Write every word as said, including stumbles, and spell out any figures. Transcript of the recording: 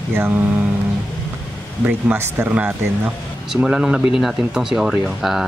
Yung brake master natin, no? Simula nung nabili natin tong si Oreo, uh,